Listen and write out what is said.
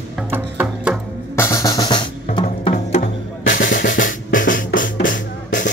(no speech)